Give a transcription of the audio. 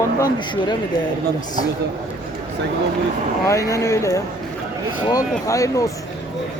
Ondan düşüyor değil mi değer biraz? 8-10 lira. Aynen öyle ya. Oldu, hayırlı olsun.